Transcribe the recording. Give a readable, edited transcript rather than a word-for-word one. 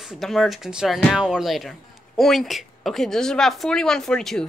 The merge can start now or later. Oink. Okay, this is about 41, 42.